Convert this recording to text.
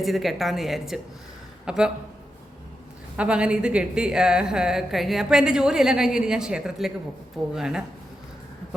ഇത് കെട്ടാമെന്ന് വിചാരിച്ചു. അപ്പം അങ്ങനെ ഇത് കെട്ടി കഴിഞ്ഞു. അപ്പോൾ എന്റെ ജോലിയെല്ലാം കഴിഞ്ഞ് ഇനി ഞാൻ ക്ഷേത്രത്തിലേക്ക് പോവുകയാണ്.